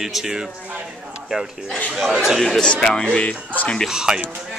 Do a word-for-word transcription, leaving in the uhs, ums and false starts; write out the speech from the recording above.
YouTube out here uh, to do this spelling bee. It's gonna be hype.